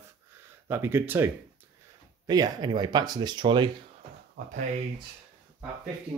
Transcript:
That'd be good too. But yeah, anyway, back to this trolley. I paid about 15.